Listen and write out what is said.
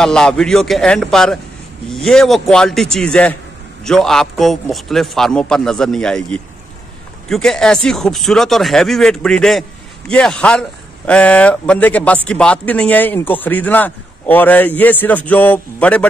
अल्लाह video के and पर ये वो क्वालिटी चीज़ है जो आपको मुख्तलिफ फार्मों पर नज़र नहीं आएगी, क्योंकि ऐसी खूबसूरत और हैवी वेट ब्रीडें ये हर बंदे के बस की बात भी नहीं है इनको ख़रीदना। और ये सिर्फ जो बड़े बड़े।